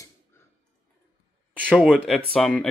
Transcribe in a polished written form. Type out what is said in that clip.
show it at some